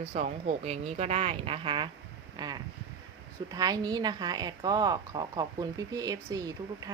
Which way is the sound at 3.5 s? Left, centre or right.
Centre.